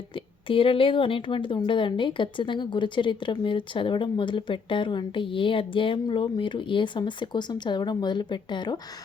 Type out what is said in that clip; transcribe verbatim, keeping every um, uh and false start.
తీరలేదు అనేటువంటిది ఉండదండి. ఖచ్చితంగా గురుచరిత్ర మీరు చదవడం మొదలు పెట్టారు అంటే ఏ అధ్యాయంలో మీరు ఏ సమస్య కోసం చదవడం మొదలు పెట్టారో.